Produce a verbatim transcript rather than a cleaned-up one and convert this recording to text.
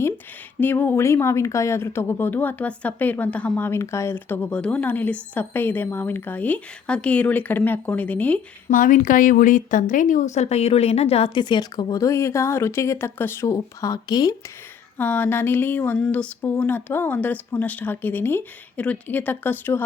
ನೀವು ಹುಳಿ ಮಾವಿನಕಾಯಿ ಆದರೂ ತೊಗೋಬೋದು ಅಥವಾ ಸಪ್ಪೆ ಇರುವಂತಹ ಮಾವಿನಕಾಯಿ ಆದರೂ ತೊಗೋಬೋದು. ನಾನಿಲ್ಲಿ ಸಪ್ಪೆ ಇದೆ ಮಾವಿನಕಾಯಿ, ಅದಕ್ಕೆ ಈರುಳ್ಳಿ ಕಡಿಮೆ ಹಾಕ್ಕೊಂಡಿದ್ದೀನಿ. ಮಾವಿನಕಾಯಿ ಹುಳಿ ಇತ್ತಂದರೆ ನೀವು ಸ್ವಲ್ಪ ಈರುಳ್ಳಿಯನ್ನು ಜಾಸ್ತಿ ಸೇರಿಸ್ಕೋಬೋದು. ಈಗ ರುಚಿಗೆ ತಕ್ಕಷ್ಟು ಉಪ್ಪು ಹಾಕಿ, ನಾನಿಲ್ಲಿ ಒಂದು ಸ್ಪೂನ್ ಅಥವಾ ಒಂದೂವರೆ ಸ್ಪೂನಷ್ಟು ಹಾಕಿದ್ದೀನಿ. ರುಚಿಗೆ ತಕ್ಕಷ್ಟು.